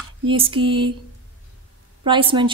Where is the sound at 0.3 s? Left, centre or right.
Centre.